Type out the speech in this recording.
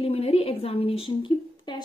Preliminary examination की।